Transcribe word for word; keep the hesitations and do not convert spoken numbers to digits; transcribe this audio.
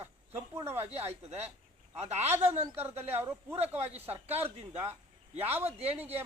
ಸಂಪೂರ್ಣವಾಗಿ ಆಯ್ತದೆ. ಅದಾದ ನಂತರದಲ್ಲಿ ಅವರು ಪೂರಕವಾಗಿ ಸರ್ಕಾರದಿಂದ ಯಾವ ದೇಣಿಗೆ.